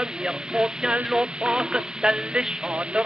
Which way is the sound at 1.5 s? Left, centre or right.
Centre.